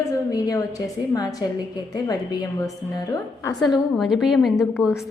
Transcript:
ఈరోజు వీడియో వచ్చేసి మా చెల్లికి అయితే వరిబియ్యం పోస్తున్నారు. అసలు వరిబియ్యం ఎందుకు పోస్తారు?